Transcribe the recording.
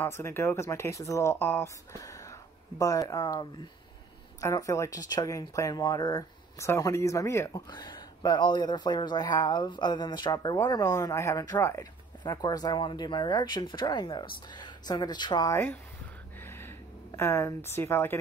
How it's going to go because my taste is a little off, but I don't feel like just chugging plain water, so I want to use my Mio. But all the other flavors I have, other than the strawberry watermelon, I haven't tried. And of course I want to do my reaction for trying those. So I'm going to try and see if I like any.